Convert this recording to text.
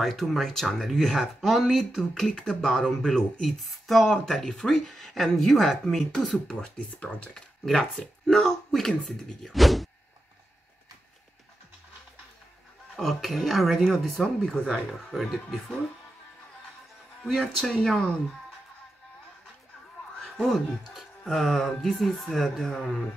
To my channel. You have only to click the button below. It's totally free and you help me to support this project. Grazie. Now we can see the video. Okay, I already know the song because I heard it before. We have Chaeyeon. Oh, this is the